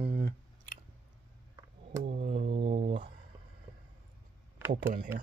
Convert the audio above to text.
We'll put him here.